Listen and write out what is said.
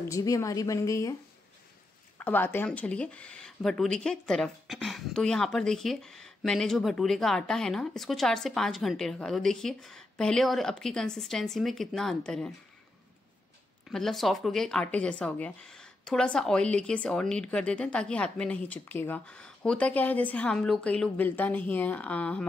सब्जी भी हमारी बन गई है। अब आते हैं हम चलिए भटूरे के तरफ। तो यहाँ पर देखिए मैंने जो भटूरे का आटा है ना, इसको 4 से 5 घंटे रखा। तो देखिए पहले और अब की कंसिस्टेंसी में कितना अंतर है, मतलब सॉफ्ट हो गया, आटे जैसा हो गया। थोड़ा सा ऑयल लेके इसे और नीट कर देते हैं ताकि हाथ में नहीं चिपकेगा। होता क्या है, जैसे हम लोग, कई लोग बिलता नहीं है,